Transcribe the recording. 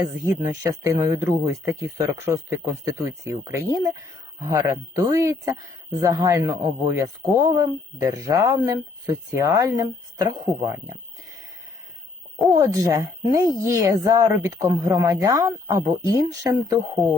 Згідно з частиною 2 статті 46 Конституції України, гарантується загальнообов'язковим державним соціальним страхуванням. Отже, не є заробітком громадян або іншим доходом.